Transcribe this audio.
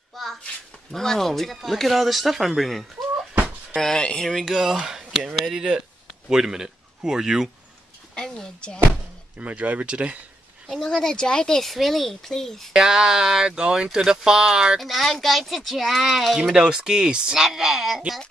Walk. No, look at all the stuff I'm bringing. Alright, here we go. Getting ready to... Wait a minute. Who are you? I'm your driver. You're my driver today? I know how to drive this, really, please. We are going to the park. And I'm going to drive. Give me those keys. Never.